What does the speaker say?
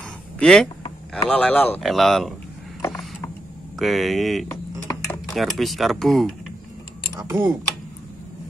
Piye? Elal, elal. Elal. Oke, ini nyervis karbu. Abu.